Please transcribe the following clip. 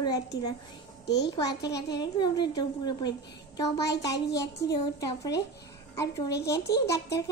যাচ্ছিলাম, এই কাছাকাছি দেখলাম সবাই দাঁড়িয়ে ছিল। তারপরে আর চলে গেছি ডাক্তার।